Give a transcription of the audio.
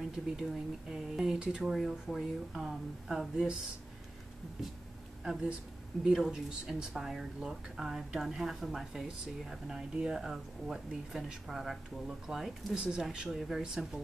Going to be doing a tutorial for you of this Beetlejuice inspired look. I've done half of my face so you have an idea of what the finished product will look like. This is actually a very simple